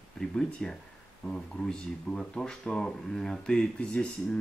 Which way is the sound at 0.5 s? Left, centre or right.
Centre.